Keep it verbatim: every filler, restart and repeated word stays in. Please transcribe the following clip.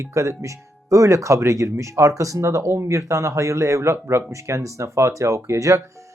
Dikkat etmiş. Öyle kabre girmiş. Arkasında da on bir tane hayırlı evlat bırakmış kendisine Fatiha okuyacak.